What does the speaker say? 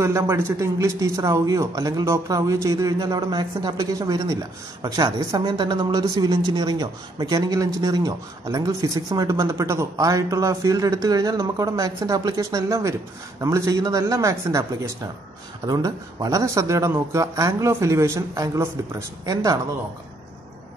എല്ലാം പഠിച്ചിട്ട് English teacher ആവുകയോ അല്ലെങ്കിൽ ഡോക്ടർ ആവുകയോ ചെയ്തു കഴിഞ്ഞാൽ അവിടെ മാത്സിന്റെ ആപ്ലിക്കേഷൻ വരുന്നില്ല. പക്ഷേ അതേസമയം തന്നെ നമ്മളൊരു സിവിൽ എഞ്ചിനീയറിംഗോ മെക്കാനിക്കൽ എഞ്ചിനീയറിംഗോ അല്ലെങ്കിൽ ഫിസിക്സുമായിട്ട് ബന്ധപ്പെട്ടതോ ആയിട്ടുള്ള ഫീൽഡ് എടുത്തു കഴിഞ്ഞാൽ നമുക്കവിടെ മാത്സിന്റെ ആപ്ലിക്കേഷൻ എല്ലാം വരും. നമ്മൾ ചെയ്യുന്നതെല്ലാം മാത്സിന്റെ ആപ്ലിക്കേഷനാണ്. അതുകൊണ്ട് വളരെ ശ്രദ്ധയോടെ നോക്കുക. Angle of elevation, angle of depression എന്താണെന്ന് നോക്കാം.